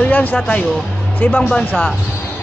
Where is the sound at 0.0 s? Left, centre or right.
Left.